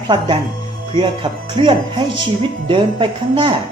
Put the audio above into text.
ผลักดันเพื่อขับเคลื่อนให้ชีวิตเดินไปข้างหน้า